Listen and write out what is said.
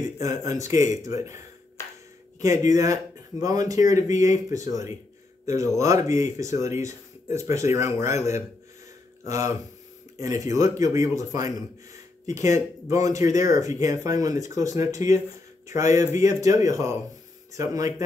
Unscathed, but you can't do that. Volunteer at a VA facility. There's a lot of VA facilities, especially around where I live. And if you look, you'll be able to find them. If you can't volunteer there, or if you can't find one that's close enough to you, try a VFW hall, something like that.